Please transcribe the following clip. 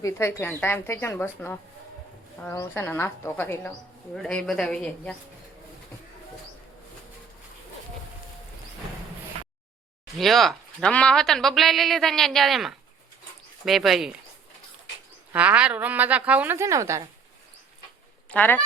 ઊભી થઈ થઈ અને ટાઈમ થઈ ગયો ને બસનો. હવે હું છે ને નાસ્તો કરી લઉં. એ બધા વહી ગયા. યો રમવા હતા ને બબલાઈ લઈ લીધા ત્યાં જ્યાં એમાં બે ભાઈ. હા, હારું, રમવા તા ખાવું નથી ને હવે તારે? તારે?